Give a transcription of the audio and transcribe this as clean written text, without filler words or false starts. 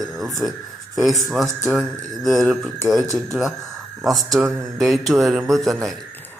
Face mustering ഇതുവരെ പ്രഖ്യാപിച്ചിട്ടില്ല. Mustering date വരുമ്പോൾ തന്നെ.